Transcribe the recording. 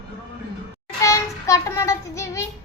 Friends, cut ಮಾಡತ್ತಿದ್ದೀವಿ.